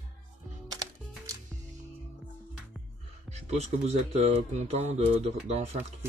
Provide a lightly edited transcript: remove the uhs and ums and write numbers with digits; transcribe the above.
Je suppose que vous êtes content d'enfin retrouver.